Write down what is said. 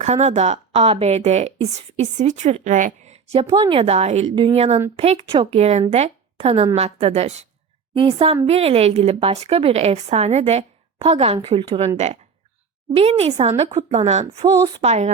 Kanada, ABD, İsviçre, Japonya dahil dünyanın pek çok yerinde tanınmaktadır. Nisan 1 ile ilgili başka bir efsane de pagan kültüründe. 1 Nisan'da kutlanan Faust Bayramı.